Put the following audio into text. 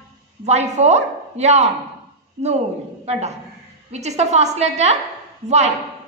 Y for yarn. നൂൽ. കണ്ട? Which is the first letter? Y.